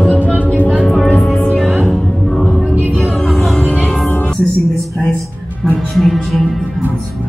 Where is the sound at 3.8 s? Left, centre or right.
Centre.